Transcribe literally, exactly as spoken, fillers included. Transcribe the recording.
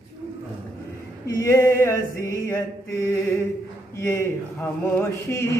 ये अज़ियत ये खामोशी।